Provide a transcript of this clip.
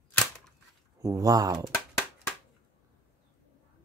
Wow.